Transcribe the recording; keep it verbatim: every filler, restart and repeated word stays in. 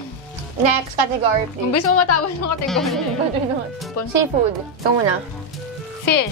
Next category, please. Ang bilis mo matapos ng category. Seafood. Ikaw muna. Fish.